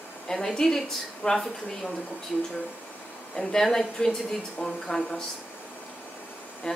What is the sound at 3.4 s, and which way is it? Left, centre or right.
Speech, centre.